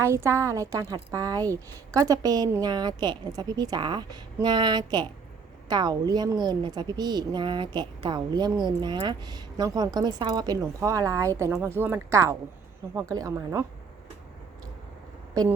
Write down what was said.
จ้ารายการถัดไป ก็จะเป็นงาแกะนะจ๊ะพี่ๆจ๋างาแกะ เก่าเลี่ยมเงินนะจ๊ะพี่ๆงาแกะเก่าเลี่ยมเงินนะ น้องพรก็ไม่ทราบว่าเป็นหลวงพ่ออะไร แต่น้องพรคิดว่ามันเก่า น้องพรก็เลยเอามาเนาะ เป็น